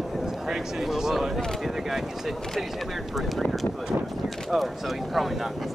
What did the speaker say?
Greg said he just saw it. The other guy, he said he's cleared for a 300 foot out here. Oh. So he's probably not.